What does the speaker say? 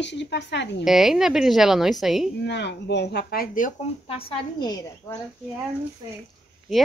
De passarinho. É, e não é berinjela não isso aí? Não, bom, o rapaz deu como passarinheira. Agora que é, não sei. E